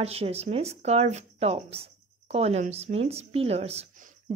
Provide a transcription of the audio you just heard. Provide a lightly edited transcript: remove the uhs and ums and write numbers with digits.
Arches means curved tops. Columns means pillars.